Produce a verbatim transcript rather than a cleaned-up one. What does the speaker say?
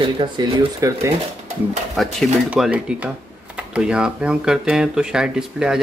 का cell use करते हैं, अच्छी बिल्ड क्वालिटी का। तो यहाँ पे हम करते हैं तो शायद डिस्प्ले आ जाए।